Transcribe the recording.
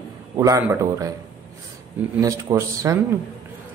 Ulan बटोर है। Next question.